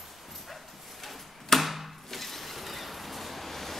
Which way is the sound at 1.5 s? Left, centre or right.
Centre.